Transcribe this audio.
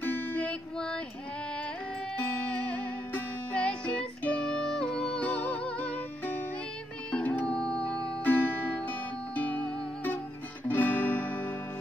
Take my hand, precious Lord, lead me home.